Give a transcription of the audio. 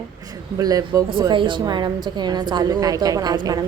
बोलले बघू आता असं काहीशी मग. मॅडमचं खेळणं चालू असं तिचं काय काय काय होतं, पण आज काय. मॅडम.